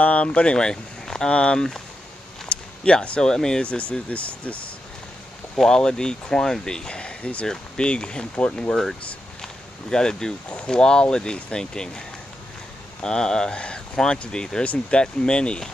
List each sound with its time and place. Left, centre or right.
0.0 s speech: left
2.5 s a sound: left
3.2 s speech: centre
4.1 s speech: left
5.6 s speech: centre
13.0 s speech: centre